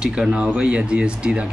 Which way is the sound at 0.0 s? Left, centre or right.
Centre.